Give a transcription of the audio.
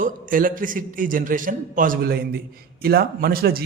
Electricity generation possible అయింది. ఇలా మనుషుల.